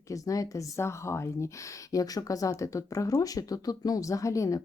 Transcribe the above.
Такі, знаєте, загальні. І якщо казати тут про гроші, то тут, ну, взагалі не